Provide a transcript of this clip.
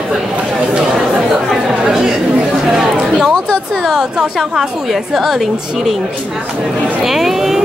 然后这次的照相画素也是2070P，哎。